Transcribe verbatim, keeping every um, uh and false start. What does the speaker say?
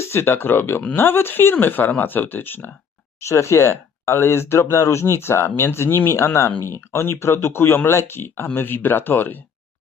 Wszyscy tak robią, nawet firmy farmaceutyczne. Szefie, ale jest drobna różnica między nimi a nami. Oni produkują leki, a my wibratory.